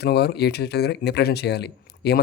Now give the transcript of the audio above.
వారు ఏ చెట్టు దగ్గర ఎన్ని ప్రదక్షిణ చేయాలి? ఏ